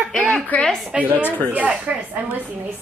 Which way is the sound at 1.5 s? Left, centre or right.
Right.